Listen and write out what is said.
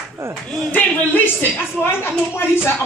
Then released it. I said, Lord, I ain't got no money. He said,